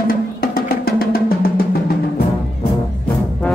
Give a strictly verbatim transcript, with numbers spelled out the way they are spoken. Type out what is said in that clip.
(no speech)